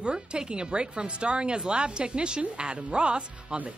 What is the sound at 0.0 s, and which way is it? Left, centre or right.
Speech, right.